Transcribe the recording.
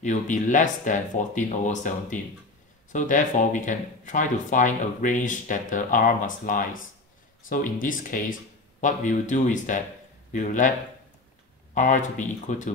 It will be less than 14 over 17. So therefore, we can try to find a range that the r must lie. So in this case, what we will do is that we will let r to be equal to